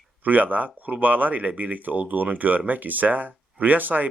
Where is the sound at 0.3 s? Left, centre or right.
Right.